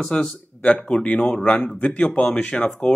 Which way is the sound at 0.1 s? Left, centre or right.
Centre.